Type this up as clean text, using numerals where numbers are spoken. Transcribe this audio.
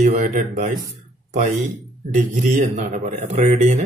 Divided by pi degree എന്നാണ് പറയുക. അപ്പൊ റേഡിയന്.